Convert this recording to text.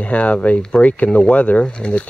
Have a break in the weather and the